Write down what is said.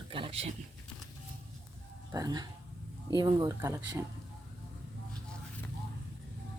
Collection பாருங்கள், இவங்க ஒரு கலெக்ஷன்.